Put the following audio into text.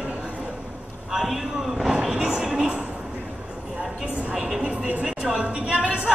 Are you free this evening? प्यार के side effects देखने चलती क्या मेरे साथ?